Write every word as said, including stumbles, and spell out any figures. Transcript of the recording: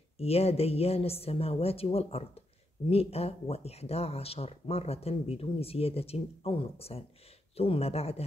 يا ديان السماوات والأرض مئة وإحدى عشر مرة بدون زيادة أو نقصان. ثم بعد.